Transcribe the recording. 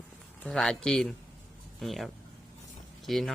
ภาษาจีน นี่ครับ จีน